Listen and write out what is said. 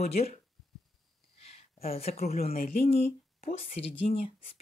Бедер закругленной линии по середине.